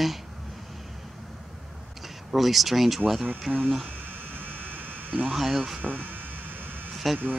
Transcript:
Really strange weather up here in Ohio for February.